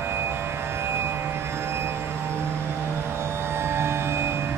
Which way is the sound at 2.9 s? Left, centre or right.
Right.